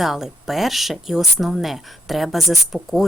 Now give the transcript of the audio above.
Перше і основне – треба заспокоїти.